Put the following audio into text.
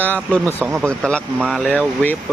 ครับรุ่นมือสองอำเภอตะลักมาแล้วเวฟ